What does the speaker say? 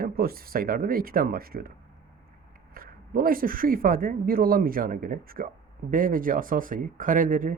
Pozitif sayılarda ve 2'den başlıyordu. Dolayısıyla şu ifade 1 olamayacağına göre, çünkü B ve C asal sayı kareleri.